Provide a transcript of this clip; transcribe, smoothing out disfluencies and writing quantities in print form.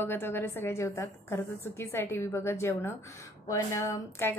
बघत वगैरे सगळे जेवतात. खरं तर चुकीचं आहे TV बघत जेवणं, पण काय.